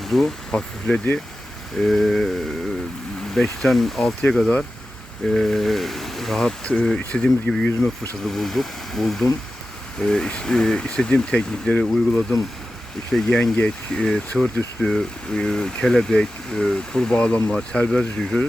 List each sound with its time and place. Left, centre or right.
0.0 s speech: centre
3.3 s speech: centre
4.3 s speech: centre
7.1 s speech: left
10.8 s speech: left
11.8 s speech: centre
13.1 s speech: centre